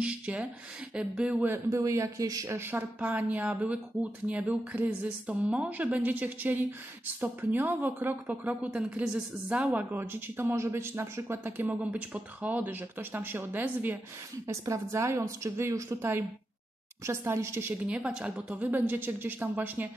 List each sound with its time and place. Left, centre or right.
0.0 s speech: centre
1.7 s a woman's voice: right
2.4 s a woman's voice: right
3.0 s speech: right
9.7 s speech: right
14.5 s a woman's voice: right
17.8 s speech: centre